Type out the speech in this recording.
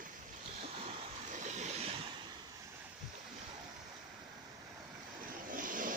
(no speech)